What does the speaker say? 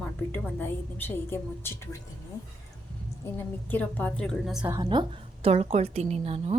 ಮಾಡಿಬಿಟ್ಟು ಒಂದು 5 ನಿಮಿಷ ಹೀಗೆ ಮುಚ್ಚಿಟ್ಬಿಡ್ತೀನಿ. ಇನ್ನು ಮಿಕ್ಕಿರೋ ಪಾತ್ರೆಗಳನ್ನ ಸಹ ತೊಳ್ಕೊಳ್ತೀನಿ ನಾನು.